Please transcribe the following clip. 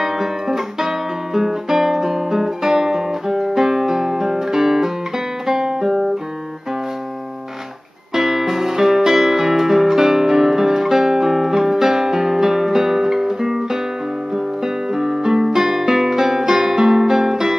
(no speech)